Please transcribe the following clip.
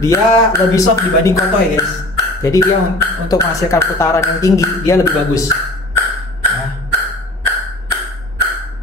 Dia lebih soft dibanding Koto ya guys. Jadi dia untuk menghasilkan putaran yang tinggi dia lebih bagus. Nah.